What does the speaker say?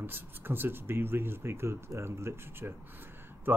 consider to be reasonably good literature. Though